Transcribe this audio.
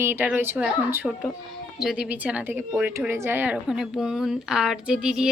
মেয়েটা রয়েছে, ও এখন ছোট, যদি বিছানা থেকে পড়ে ঠরে যায়। আর ওখানে বোন আর যে দিদি।